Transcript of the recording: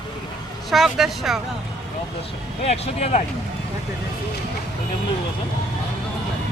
সব 150। সব 150। ওই 100 দিয়ে যায়। তো কেমন বলছেন?